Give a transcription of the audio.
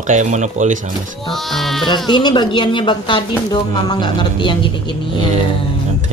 Kayak monopoli sama sih. Berarti ini bagiannya Bang Tadin dong. Mama nggak ngerti yang gini-ginian. Iya, nanti.